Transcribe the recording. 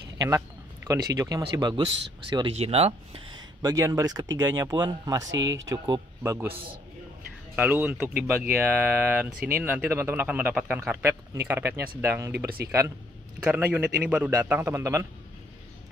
Enak, kondisi joknya masih bagus, masih original. Bagian baris ketiganya pun masih cukup bagus. Lalu untuk di bagian sini nanti teman-teman akan mendapatkan karpet. Ini karpetnya sedang dibersihkan karena unit ini baru datang teman-teman.